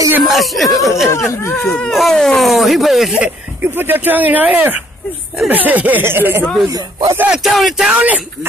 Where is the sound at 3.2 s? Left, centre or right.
Right.